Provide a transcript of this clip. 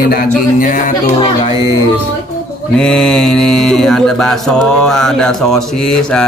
Dagingnya tuh guys. Nih ada bakso, ada sosis,